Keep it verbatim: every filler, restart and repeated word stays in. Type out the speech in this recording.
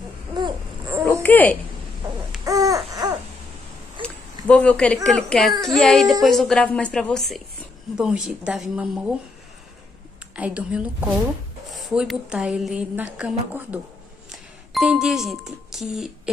O quê? Vou ver o que ele, que ele quer aqui, aí depois eu gravo mais pra vocês. Bom, gente, Davi mamou. Aí dormiu no colo. Fui botar ele na cama, acordou. Tem dia, gente, que